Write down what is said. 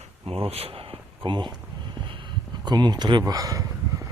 Мороз. Кому треба.